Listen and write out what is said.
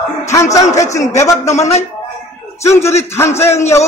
Thansa wngkhe chwng bebak no mannai. Chwng jodi thansa wngya.